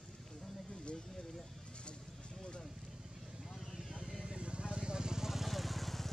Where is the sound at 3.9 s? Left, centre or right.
Right.